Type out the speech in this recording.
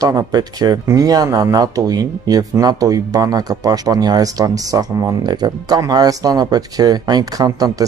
Հայաստանը պետք է միանա ՆԱՏՕ-ին եւ ՆԱՏՕ-ի բանակը պաշտպանի Հայաստանի սահմանները, կամ Հայաստանը պետք է այնքան